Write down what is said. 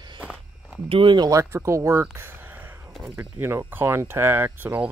Doing electrical work, you know, contacts and all.